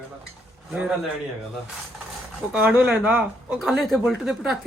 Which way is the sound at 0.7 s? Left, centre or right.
Centre.